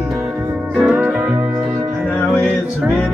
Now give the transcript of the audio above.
And now it's been.